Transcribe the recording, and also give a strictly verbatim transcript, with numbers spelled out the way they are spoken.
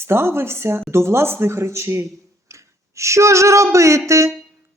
Ставився до власних речей. Що ж робити?